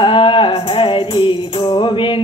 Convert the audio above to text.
Hari Govinda.